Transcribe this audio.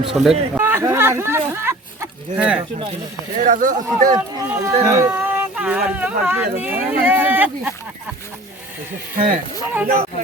চলের।